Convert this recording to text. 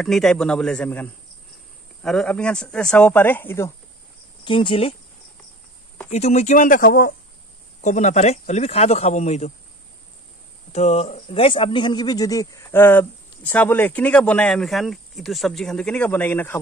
Chutney type banabole ase ami khan. Aru apni khan sabo pare etu king chilli. Etu moi kiman ta khabo kobo napare, hoile bi kha toh khabo moi etu. To guys, apni khan ke bi jodi sabole kinika banai ami khan etu sabji khan toh kinika banai kena khabo.